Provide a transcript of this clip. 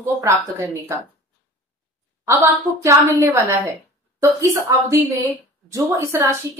को प्राप्त करने का। अब आपको क्या मिलने वाला है, तो इस अवधि में जो इस राशि